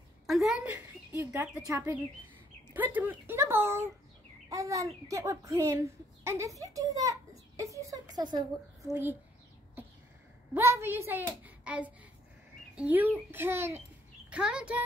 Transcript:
And then you got the chopping, put them in a bowl, and then get whipped cream. And if you do that, if you successfully, whatever you say it as, you can comment down.